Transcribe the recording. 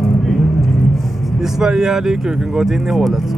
I Sverige hade ju kuken gått in i hålet.